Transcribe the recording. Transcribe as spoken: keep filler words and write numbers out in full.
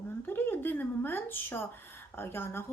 Коментарі. Єдиний момент, що я наголошую,